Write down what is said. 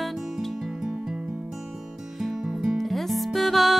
Und es bewahrt.